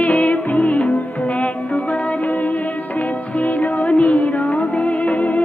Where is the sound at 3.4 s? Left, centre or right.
Left.